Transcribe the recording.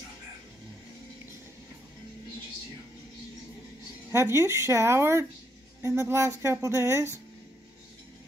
It's just you. Have you showered in the last couple days?